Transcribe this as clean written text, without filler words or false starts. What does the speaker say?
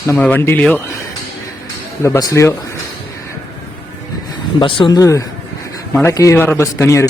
நம்ம வண்டிலேயோ இல்லை பஸ்லேயோ, பஸ் வந்து மலைக்கு வர பஸ் தனியாக இருக்குது.